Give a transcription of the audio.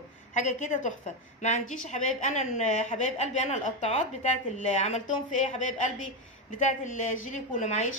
حاجة كده تحفة. ما عنديش يا حبايب أنا حبايب قلبي أنا القطاعات بتاعت اللي عملتهم في إيه يا حبايب قلبي بتاعت الجيلي كولا، معيش.